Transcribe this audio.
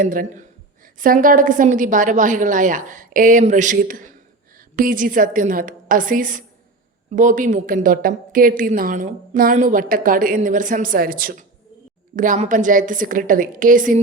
സംഘാടക സമിതി ഭാരവാഹികളായ AM Rasheed, PG Sathyanath, Azeez, Bobby Mookkanthottam, KT Nanu, Nanu Vattakkad എന്നിവർ സംസാരിച്ചു. ഗ്രാമപഞ്ചായത്ത് സെക്രട്ടറി കെ.